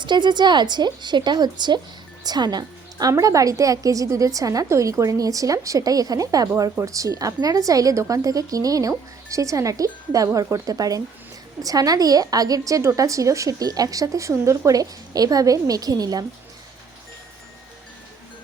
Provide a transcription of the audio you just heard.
স্টেজে যা আছে সেটা হচ্ছে ছানা। আমরা বাড়িতে 1 কেজি দুধের ছানা তৈরি করে নিয়েছিলাম, সেটাই এখানে ব্যবহার করছি। আপনারা চাইলে দোকান থেকে কিনে এনেও সেই ছানাটি ব্যবহার করতে পারেন। ছানা দিয়ে আগের যে ডোটা ছিল সেটি একসাথে সুন্দর করে এভাবে মেখে নিলাম।